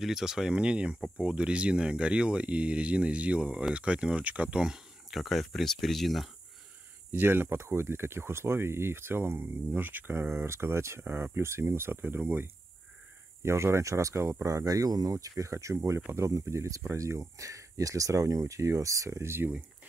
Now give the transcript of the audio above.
Делиться своим мнением по поводу резины Gorilla и резины Zilla. Рассказать немножечко о том, какая в принципе резина идеально подходит для каких условий, и в целом немножечко рассказать плюсы и минусы от той и другой. Я уже раньше рассказывал про Гориллу, но теперь хочу более подробно поделиться про Зилу, если сравнивать ее с Зилой.